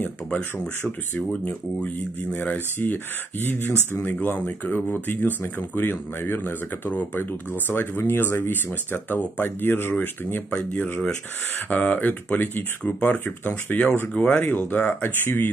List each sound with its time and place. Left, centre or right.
0.0 s a sound: left
1.3 s speech: centre
2.5 s speech: left
9.9 s speech: left